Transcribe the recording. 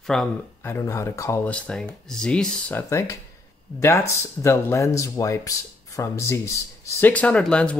From, I don't know how to call this thing, Zeiss, I think. That's the lens wipes from Zeiss. 600 lens